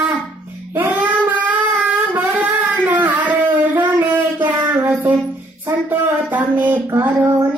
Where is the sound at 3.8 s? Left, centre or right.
Right.